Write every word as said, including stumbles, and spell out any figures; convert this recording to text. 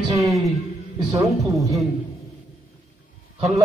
Chi isong phu hin.